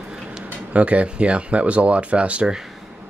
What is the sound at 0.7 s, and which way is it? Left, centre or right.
Speech, right.